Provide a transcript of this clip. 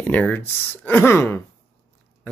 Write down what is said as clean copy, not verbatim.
Hey nerds.